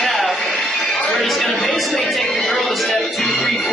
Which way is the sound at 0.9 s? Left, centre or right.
Left.